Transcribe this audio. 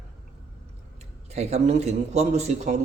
ให้คำนึงถึงความรู้สึกของ